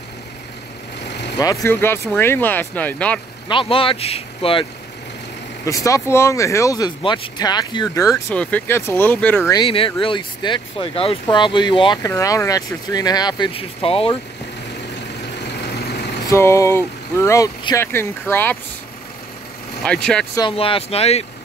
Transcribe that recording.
That field got some rain last night. Not much, but the stuff along the hills is much tackier dirt, so if it gets a little bit of rain, it really sticks. Like, I was probably walking around an extra 3.5 inches taller. So we were out checking crops. I checked some last night.